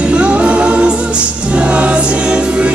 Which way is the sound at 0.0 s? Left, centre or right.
Right.